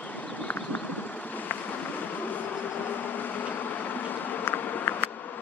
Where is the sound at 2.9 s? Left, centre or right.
Left.